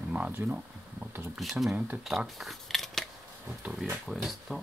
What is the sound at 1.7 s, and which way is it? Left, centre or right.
Speech, right.